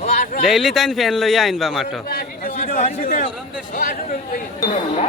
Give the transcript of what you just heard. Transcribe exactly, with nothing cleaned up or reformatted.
Daily তাইন fan লইয়া আইনবা মাঠো।